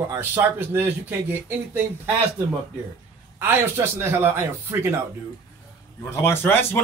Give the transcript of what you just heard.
Are sharp as nails. You can't get anything past them up there. I am stressing the hell out. I am freaking out, dude. You want to talk about stress? You want